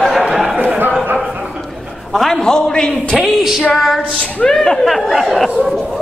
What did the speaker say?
I'm holding T-shirts.